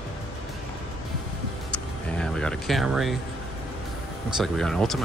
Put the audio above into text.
And we got a Camry. Looks like we got an Altima.